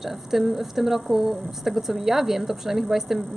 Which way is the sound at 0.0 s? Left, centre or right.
Centre.